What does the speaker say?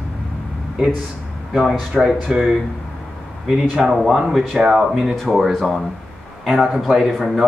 It's going straight to MIDI channel 1, which our Minitaur is on. And I can play different